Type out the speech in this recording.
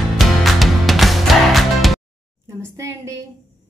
నమస్తే అండి.